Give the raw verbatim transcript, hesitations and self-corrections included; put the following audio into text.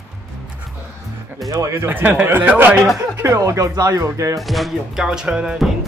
嚟一位跟住我知道。你一位，跟住我繼續揸住部機咯。有熱熔膠槍咧，已經。